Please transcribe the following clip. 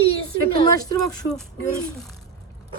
Yakınlaştır bak şu. Görürsün.